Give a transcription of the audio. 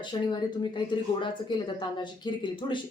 शनिवारी तुम्ही काहीतरी गोडाचं केलं तर तांदळाची खीर केली थोडीशी.